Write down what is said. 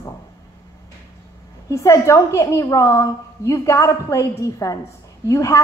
He said, don't get me wrong, you've got to play defense. You have